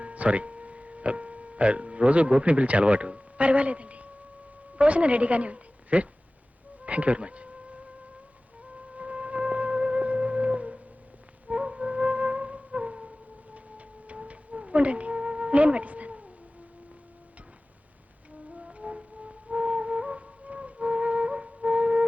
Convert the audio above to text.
Sorry, రోజు గోపిని పిలిచి అలవాటు. పర్వాలేదండి, భోజనం రెడీగానే ఉంది. Sir, thank you very much. ఉండండి, నేను వడ్డిస్తాను.